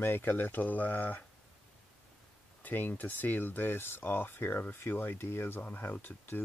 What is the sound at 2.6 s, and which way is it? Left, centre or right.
Speech, left.